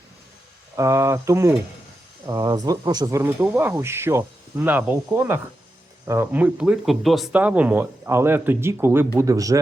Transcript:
Тому прошу звернути увагу, що на балконах ми плитку доставимо, але тоді, коли буде вже.